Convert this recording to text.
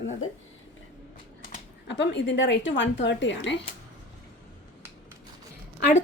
അപ്പം ഇതിന്റെ റേറ്റ് 130 ആണേ. അടുത്ത.